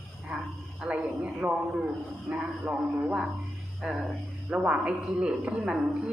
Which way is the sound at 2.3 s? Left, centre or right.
Centre.